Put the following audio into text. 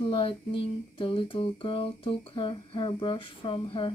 Lightning, the little girl took her hairbrush from her.